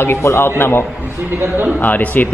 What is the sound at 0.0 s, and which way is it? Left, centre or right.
A man's voice, left.